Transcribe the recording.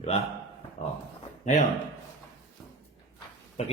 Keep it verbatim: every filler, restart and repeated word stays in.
Di ba? Oh. Ngayon,